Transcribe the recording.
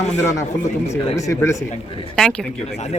ಮಂದಿರನ full ತುಂಬಿಸಿ, ಉಳಿಸಿ, ಬೆಳೆಸಿ. Thank you.